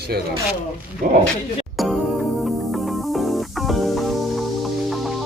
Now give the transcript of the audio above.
7. O.